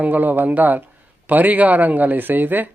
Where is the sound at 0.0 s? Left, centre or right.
Right.